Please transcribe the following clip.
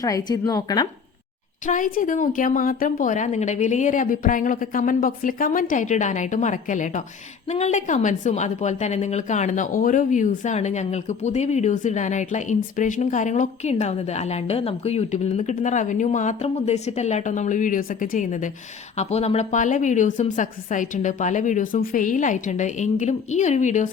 Try ചെയ്ത് നോക്കണം. Try ചെയ്ത് നോക്കിയാൽ മാത്രം പോരാ, നിങ്ങളുടെ വിലയേറിയ അഭിപ്രായങ്ങളൊക്കെ കമൻറ്റ് ബോക്സിൽ കമൻ്റ് ആയിട്ട് ഇടാനായിട്ട് മറക്കല്ലേ കേട്ടോ. നിങ്ങളുടെ കമൻസും അതുപോലെ തന്നെ നിങ്ങൾ കാണുന്ന ഓരോ വ്യൂസാണ് ഞങ്ങൾക്ക് പുതിയ വീഡിയോസ് ഇടാനായിട്ടുള്ള ഇൻസ്പിറേഷനും കാര്യങ്ങളൊക്കെ ഉണ്ടാവുന്നത്. അല്ലാണ്ട് നമുക്ക് യൂട്യൂബിൽ നിന്ന് കിട്ടുന്ന റവന്യൂ മാത്രം ഉദ്ദേശിച്ചിട്ടല്ല കേട്ടോ നമ്മൾ വീഡിയോസൊക്കെ ചെയ്യുന്നത്. അപ്പോൾ നമ്മുടെ പല വീഡിയോസും സക്സസ് ആയിട്ടുണ്ട്, പല വീഡിയോസും ഫെയിൽ ആയിട്ടുണ്ട്. എങ്കിലും ഈ ഒരു വീഡിയോ